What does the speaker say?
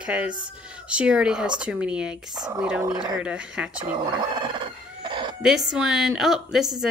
Because she already has too many eggs. We don't need her to hatch anymore. This one, oh, this is